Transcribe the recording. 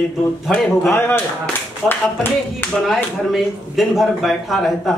दो धड़े हो गए और अपने ही बनाए घर में दिन भर बैठा रहता।